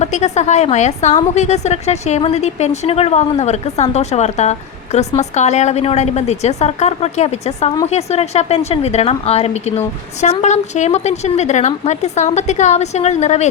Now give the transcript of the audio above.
സാമ്പത്തിക സഹായമായ സാമൂഹിക സുരക്ഷാ ക്ഷേമനിധി പെൻഷനുകൾ വാങ്ങുന്നവർക്ക് സന്തോഷ വാർത്ത. ക്രിസ്മസ് കാലയളവിനോടനുബന്ധിച്ച് സർക്കാർ പ്രഖ്യാപിച്ച സാമൂഹ്യ സുരക്ഷാ പെൻഷൻ വിതരണം ആരംഭിക്കുന്നു. ശമ്പളം, ക്ഷേമ പെൻഷൻ വിതരണം, മറ്റ് സാമ്പത്തിക ആവശ്യങ്ങൾ.